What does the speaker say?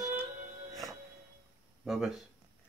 Babes.